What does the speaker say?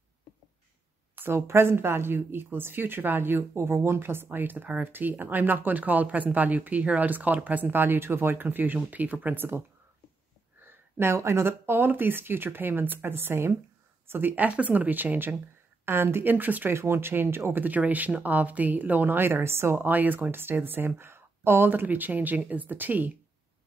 So present value equals future value over 1 plus I to the power of t. And I'm not going to call present value P here, I'll just call it present value to avoid confusion with P for principal. Now I know that all of these future payments are the same, so the F isn't going to be changing, and the interest rate won't change over the duration of the loan either, so I is going to stay the same. All that'll be changing is the T.